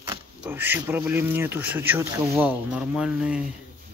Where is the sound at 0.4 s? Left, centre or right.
Centre.